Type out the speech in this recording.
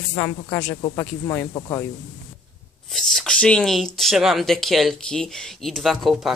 Wam pokażę kołpaki w moim pokoju. W skrzyni trzymam dekielki i dwa kołpaki.